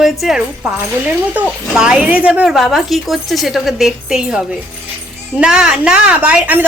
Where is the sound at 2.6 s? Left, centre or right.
Centre.